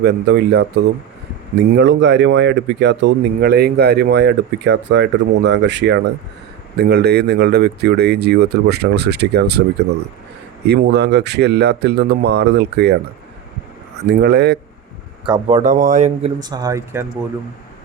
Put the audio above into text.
ബന്ധമില്ലാത്തതും നിങ്ങളും കാര്യമായി അടുപ്പിക്കാത്തതും നിങ്ങളെയും കാര്യമായി അടുപ്പിക്കാത്തതായിട്ടൊരു മൂന്നാം കക്ഷിയാണ് നിങ്ങളുടെയും നിങ്ങളുടെ വ്യക്തിയുടെയും ജീവിതത്തിൽ പ്രശ്നങ്ങൾ സൃഷ്ടിക്കാൻ ശ്രമിക്കുന്നത്. ഈ മൂന്നാം കക്ഷി എല്ലാത്തിൽ നിന്നും മാറി നിൽക്കുകയാണ്. നിങ്ങളെ കപടമായെങ്കിലും സഹായിക്കാൻ പോലും.